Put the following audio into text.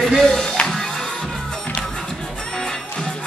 Yeah.